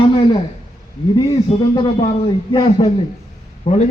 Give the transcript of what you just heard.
ಆಮೇಲೆ ಇಡೀ ಸ್ವತಂತ್ರ ಭಾರತದ ಇತಿಹಾಸದಲ್ಲಿ.